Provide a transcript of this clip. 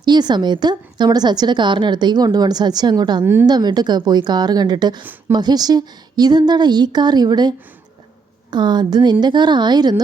ഈ സമയത്ത് നമ്മുടെ സച്ചിയുടെ കാറിനടുത്തേക്ക് കൊണ്ടുപോകണം. സച്ചി അങ്ങോട്ട് അന്തം വിട്ട് പോയി കാറ് കണ്ടിട്ട്. മഹേഷ്, ഇതെന്താണ് ഈ കാർ ഇവിടെ? ആ, അത് നിന്റെ കാറായിരുന്നു.